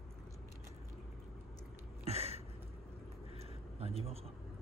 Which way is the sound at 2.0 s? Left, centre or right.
Centre.